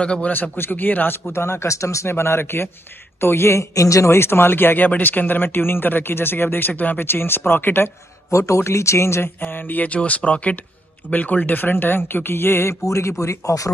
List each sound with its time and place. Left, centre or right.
0.0 s speech: left
0.3 s speech: left
1.3 s speech: left
2.1 s a man's voice: left
6.7 s a man's voice: left
8.3 s speech: left
9.4 s a man's voice: left